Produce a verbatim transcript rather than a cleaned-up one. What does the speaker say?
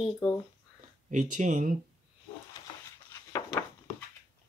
Eagle. eighteen.